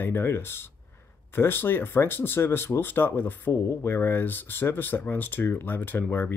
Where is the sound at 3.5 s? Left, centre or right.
Left.